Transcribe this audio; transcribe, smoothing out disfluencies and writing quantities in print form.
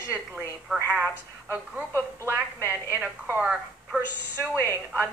Allegedly, perhaps, a group of black men in a car pursuing.